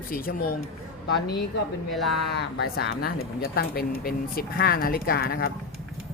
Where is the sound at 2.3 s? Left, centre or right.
Left.